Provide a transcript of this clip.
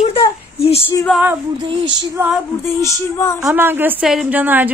Burada yeşil var, burada yeşil var, burada yeşil var. Hemen gösterelim Caner'cim.